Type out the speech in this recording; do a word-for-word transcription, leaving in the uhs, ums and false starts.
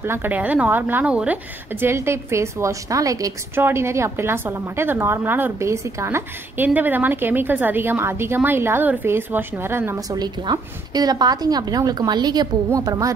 அப்படிலாம் கிடையாது. நார்மலான ஒரு gel type face wash தான். லைக் எக்ஸ்ட்ராடினரி அப்படிலாம் சொல்ல மாட்டேன். இது நார்மலான ஒரு பேசிக்கான எந்த விதமான கெமிக்கல்ஸ் அதிகம் அதிகமாக இல்லாத ஒரு ஃபேஸ் வாஷ்னு வேறு நம்ம சொல்லிக்கலாம். இதில் பார்த்தீங்க அப்படின்னா உங்களுக்கு மல்லிகை பூவும் அப்புறமா.